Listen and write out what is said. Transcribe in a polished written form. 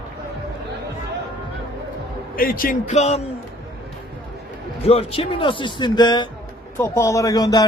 Ekin Kan Görkem'in asistinde topu ağlara gönderdi.